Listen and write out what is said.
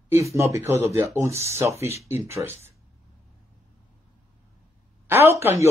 If not because of their own selfish interest? How can your